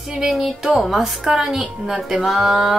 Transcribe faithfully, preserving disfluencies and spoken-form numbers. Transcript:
口紅とマスカラになってま